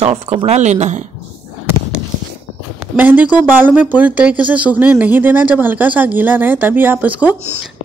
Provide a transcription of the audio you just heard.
Soft कपड़ा लेना है। मेहंदी को बालों में पूरी तरीके से सूखने नहीं देना, जब हल्का सा गीला रहे तभी आप इसको।